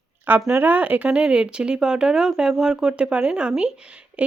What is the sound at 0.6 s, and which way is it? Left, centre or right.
Speech, right.